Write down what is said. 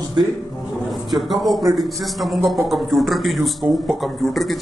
دی چې کوم اپریټینګ سیستم موږ په کمپیوټر کې یوز کوو، په کمپیوټر کې.